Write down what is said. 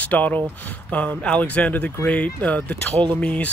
Aristotle, Alexander the Great, the Ptolemies.